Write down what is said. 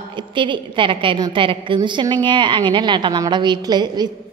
ഇത്തിരി തിരക്കായിരുന്നു. തിരക്ക് എന്ന് വെച്ചിട്ടുണ്ടെങ്കിൽ അങ്ങനെയല്ല കേട്ടോ, നമ്മുടെ വീട്ടിൽ.